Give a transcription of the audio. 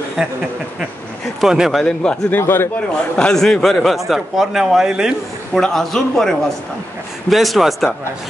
पोरणे वायलीन अजुनूय बरें, अजुनूय बरें वाजता. पोरण्या वायलीन पूण अजून बरें वाजता, बेस्ट वाजता.